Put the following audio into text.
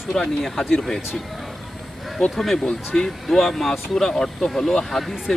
মাসুরা নিয়ে হাজির হয়েছি। প্রথমে বলছি, দোয়া মাসুরা অর্থ হলো হাদিসে।